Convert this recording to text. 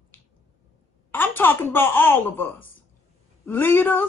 I'm talking about all of us. Leaders.